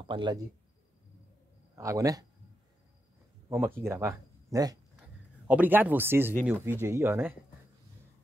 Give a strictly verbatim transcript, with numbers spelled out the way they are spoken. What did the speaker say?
Panela de água, né? Vamos aqui gravar, né? Obrigado vocês por ver meu vídeo aí, ó, né?